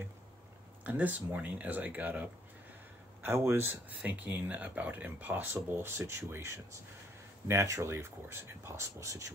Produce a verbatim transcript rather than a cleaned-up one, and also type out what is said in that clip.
And this morning, as I got up, I was thinking about impossible situations. Naturally, of course, impossible situations.